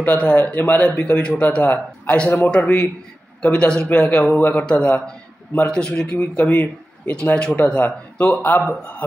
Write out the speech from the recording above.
छोटा था, MRF भी कभी छोटा था, आइसर मोटर भी कभी 10 रुपये का हुआ करता था, मारुति सुजुकी भी कभी इतना छोटा था। तो अब।